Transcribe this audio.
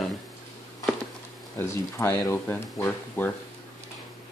As you pry it open, work, work.